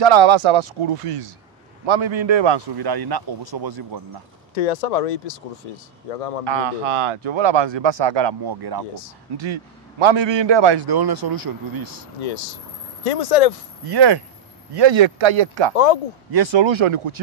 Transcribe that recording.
Abakyala basaba school fees, Mwami Bindeeba nsuubira alina obusobozi bwonna. Teyasaba rape school fees, yagamba Mwami Bindeeba. Aha, kyova olaba nze mba saagala mwogerako nti Mwami Bindeeba is the only solution to this. Yes, himself. Ye yekka yekka. Ogu. Ye solution ku.